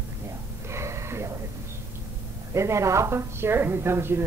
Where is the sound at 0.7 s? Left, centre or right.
Right.